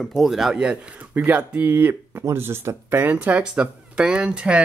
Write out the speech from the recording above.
Pulled it out yet. We've got the, what is this, the Phanteks? The Phanteks.